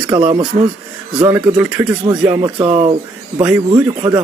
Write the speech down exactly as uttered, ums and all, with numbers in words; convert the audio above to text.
کلامس منٛز زانہٕ کٔدل ٹھٔٹِس منٛز یامتھ ژاو بہہِ وُہٕرۍ خۄدا۔